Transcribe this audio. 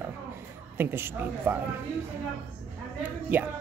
I think this should be fine. Yeah.